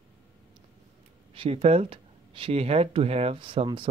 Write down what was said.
She felt she had to have some